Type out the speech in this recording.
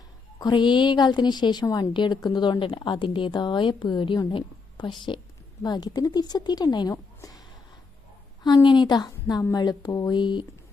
കുറേ കാലത്തിന് ശേഷം വണ്ടി എടുക്കുന്നത് കൊണ്ട് തന്നെ അതിന്റേതായ പേടിയുണ്ടായിരുന്നു. പക്ഷേ ഭാഗ്യത്തിന് തിരിച്ചെത്തിയിട്ടുണ്ടായിരുന്നു. അങ്ങനെ ഇതാ നമ്മൾ പോയി.